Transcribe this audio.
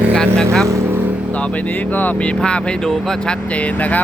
กันนะครับ ต่อไปนี้ก็มีภาพให้ดูก็ชัดเจนนะครับ